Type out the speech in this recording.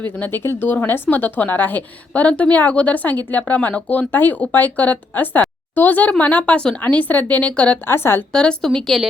विघ्न देखील दूर होण्यास मदत होणार आहे. परंतु मी अगोदर सांगितल्याप्रमाणे कोणताही उपाय करत असताना तो जर मनापासून आणि श्रद्धेने करत असाल तरच तुम्ही केले.